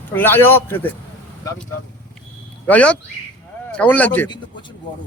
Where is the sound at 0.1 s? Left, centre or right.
Centre.